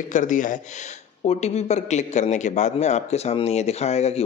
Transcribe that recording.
कर दिया है। OTP पर क्लिक करने के बाद में आपके सामने ये दिखाएगा कि।